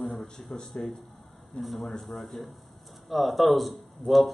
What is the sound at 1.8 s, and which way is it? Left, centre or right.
A man's voice, centre.